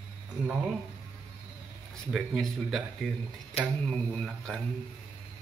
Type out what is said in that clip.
0, sebaiknya sudah dihentikan menggunakan.